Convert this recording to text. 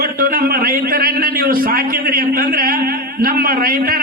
ಕೊಟ್ಟು ನಮ್ಮ ರೈತರನ್ನ ನೀವು ಸಾಕಿದ್ರಿ ಅಂತಂದ್ರೆ ನಮ್ಮ ರೈತರ.